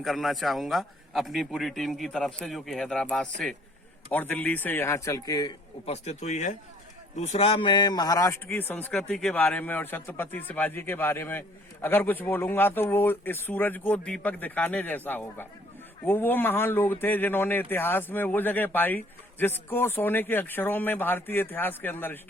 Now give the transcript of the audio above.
करना चाहूंगा अपनी पूरी टीम की तरफ से, जो कि हैदराबाद से और दिल्ली से यहाँ चल के उपस्थित हुई है। दूसरा, मैं महाराष्ट्र की संस्कृति के बारे में और छत्रपति शिवाजी के बारे में अगर कुछ बोलूंगा तो वो इस सूरज को दीपक दिखाने जैसा होगा। वो महान लोग थे जिन्होंने इतिहास में वो जगह पाई जिसको सोने के अक्षरों में भारतीय इतिहास के अंदर।